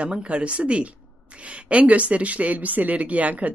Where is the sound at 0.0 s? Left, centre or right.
Right.